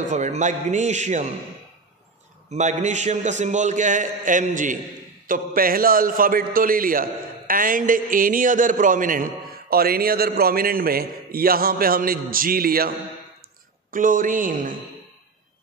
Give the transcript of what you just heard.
Alphabet. Magnesium, magnesium का symbol क्या है? Mg। तो पहला अल्फाबेट तो ले लिया। And any other prominent, और any other prominent में यहां पे हमने G लिया। क्लोरीन।